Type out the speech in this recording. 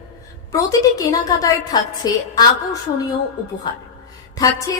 প্রতিটি কেনাকাটায় থাকছে আকর্ষণীয় উপহার, থাকছে।